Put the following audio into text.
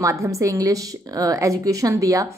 माध्यम से English education दिया।